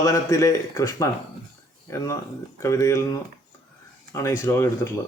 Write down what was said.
വൃന്ദാവനത്തിലെ കൃഷ്ണൻ എന്ന കവിതയിൽ നിന്ന് ആണ് ഈ ശ്ലോകം എടുത്തിട്ടുള്ളത്.